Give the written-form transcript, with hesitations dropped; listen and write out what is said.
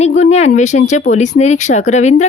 गुन्हे अन्वेषणचे पोलीस निरीक्षक रवींद्र.